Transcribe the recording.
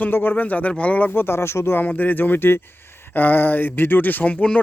পছন্দ করবেন, যাদের ভালো লাগবে তারা শুধু আমাদের এই জমিটি ভিডিওটি সম্পূর্ণ।